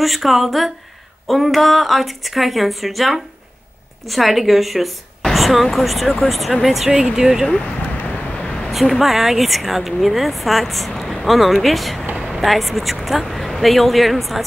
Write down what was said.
Ruj kaldı. Onu da artık çıkarken süreceğim. Dışarıda görüşürüz. Şu an koştura koştura metroya gidiyorum. Çünkü bayağı geç kaldım yine. Saat 10-11. Ders buçukta. Ve yol yarım saat.